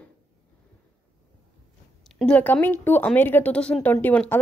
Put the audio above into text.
இதில் coming to America 2021.